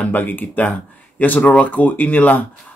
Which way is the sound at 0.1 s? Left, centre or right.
Left.